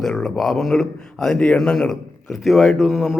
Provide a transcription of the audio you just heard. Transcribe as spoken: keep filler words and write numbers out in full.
മുതലുള്ള പാപങ്ങളും അതിന്റെ എണ്ണങ്ങളും കൃത്യമായിട്ടൊന്നും നമ്മൾ.